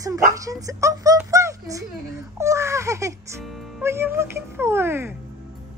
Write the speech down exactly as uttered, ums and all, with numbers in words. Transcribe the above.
Some potions? Oh, what? What? What are you looking for?